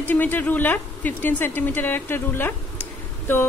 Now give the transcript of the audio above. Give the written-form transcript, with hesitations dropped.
Centimetre ruler, 15 সেন্টিমিটারের একটা ruler. তো।